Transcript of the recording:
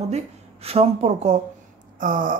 মধ্যে সম্পর্ক।